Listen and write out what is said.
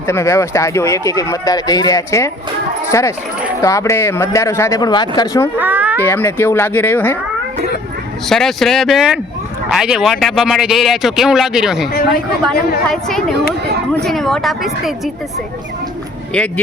તમે વ્યવસ્થા જો એક એક એક મતદાર જઈ રહ્યા છે. સરસ. તો આપણે મતદારો સાથે પણ વાત કરશું કે એમને કેવું લાગી રહ્યું છે. સરસ રે બેન, આજે વોટ આપવા માટે જઈ રહ્યા છો, કેવું લાગી રહ્યું છે? મને ખૂબ આનંદ થાય છે ને હું જેને વોટ આપીશ તે જીતશે. એ.